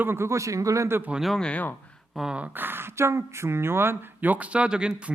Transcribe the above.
여러분, 그것이 잉글랜드 번영에요, 가장 중요한 역사적인.